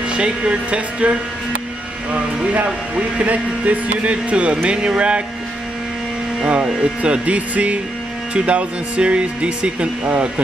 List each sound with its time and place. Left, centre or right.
0.1 s speech: right
2.5 s speech: right
6.4 s speech: right